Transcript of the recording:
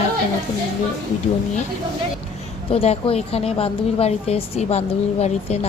একটা নতুন ভিডিও নিয়ে। তো দেখো, এখানে বান্ধবীর বাড়িতে এসেছি। বান্ধবীর বাড়িতে।